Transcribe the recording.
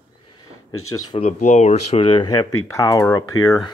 is just for the blowers, so there have to be power up here.